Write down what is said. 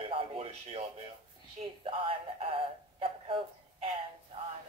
And what is she on now? She's on Depakote and on